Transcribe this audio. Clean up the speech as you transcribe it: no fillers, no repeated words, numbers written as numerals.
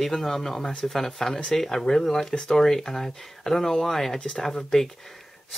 Even though I'm not a massive fan of fantasy, I really like this story, and I don't know why, I just have a big